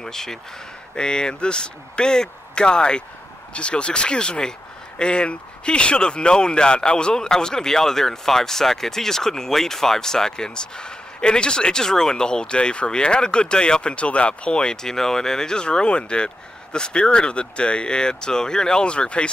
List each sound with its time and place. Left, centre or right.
0.0 s speech: centre
0.9 s speech: left